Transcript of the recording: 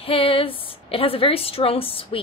Pears. It has a very strong sweet